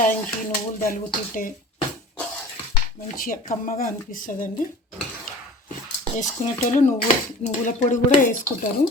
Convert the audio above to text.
టైంకి నువ్వులు తలుగుతుంటే మంచిగా కమ్మగా అనిపిస్తుందండి. వేసుకునేటోళ్ళు నువ్వుల పొడి కూడా వేసుకుంటారు.